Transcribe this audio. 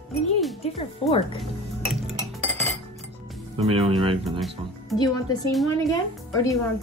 We need a different fork. Let me know when you're ready for the next one. Do you want the same one again? Or do you want